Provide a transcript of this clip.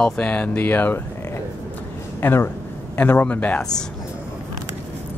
And the Roman baths.